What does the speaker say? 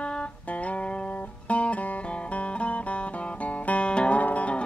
(no speech)